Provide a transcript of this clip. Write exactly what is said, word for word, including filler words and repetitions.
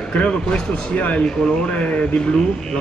Credo questo sia il colore di blu, la